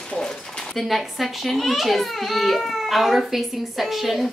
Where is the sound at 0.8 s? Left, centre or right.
Centre.